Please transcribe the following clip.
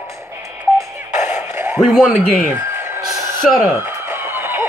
We won the game. Shut up.